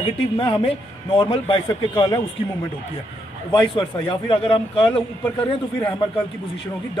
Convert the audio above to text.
Negative में हमें normal bicep के कर्ल है उसकी मूवमेंट होती है, वाइस वर्सा। या फिर अगर हम कर्ल ऊपर कर रहे हैं तो फिर हैमर कर्ल की पोजीशन होगी।